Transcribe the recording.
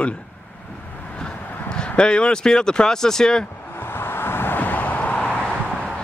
Hey, you want to speed up the process here?